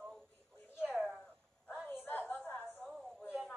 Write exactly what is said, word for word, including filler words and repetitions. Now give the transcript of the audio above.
Yeah. I mean, not no time soon, but Yeah, no.